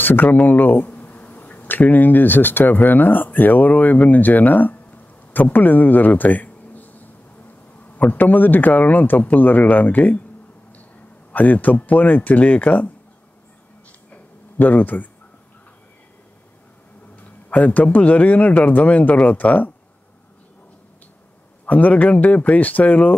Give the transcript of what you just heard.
క్రమంలో క్లీనింగ్ చేసే స్టాఫ్ అయినా ఎవరి వైపు నుంచి అయినా తప్పులు ఎందుకు జరుగుతాయి? మొట్టమొదటి కారణం తప్పులు జరగడానికి అది తప్పు అని తెలియక జరుగుతుంది. అది తప్పు జరిగినట్టు అర్థమైన తర్వాత అందరికంటే పై స్థాయిలో.